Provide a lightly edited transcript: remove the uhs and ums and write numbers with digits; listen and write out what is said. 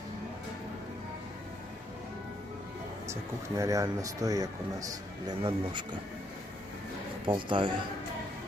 Ця кухня реально стоїть, як у нас, блін, однушка в Полтаві.